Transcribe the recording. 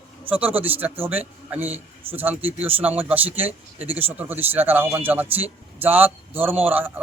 সতর্ক দৃষ্টি রাখতে হবে। আমি সুশান্তি প্রিয় সুনামগঞ্জবাসীকে এদিকে সতর্ক দৃষ্টি রাখার আহ্বান জানাচ্ছি। জাত, ধর্ম,